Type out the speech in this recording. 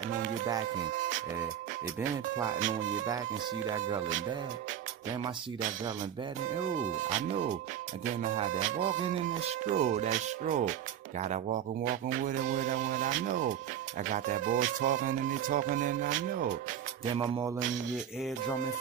On your back and they been plotting on your back and see that girl in bed. Damn, I see that girl in bed and ooh, I know. And then I had that walking in that stroll. Got that walking with it, what I know. I got that boys talking and they talking and I know. Damn, I'm all in your ear drumming.